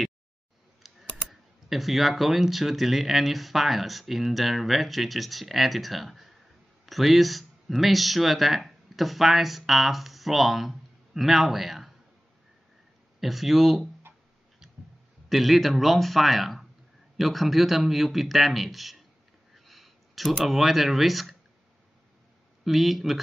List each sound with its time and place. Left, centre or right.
0.8 s typing: centre
1.3 s speech: centre
13.2 s speech: centre
14.1 s music: right
15.2 s speech: centre
22.7 s speech: centre